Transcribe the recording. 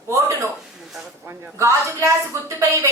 ఓటును గాజు గ్లాసు గుర్తుపై.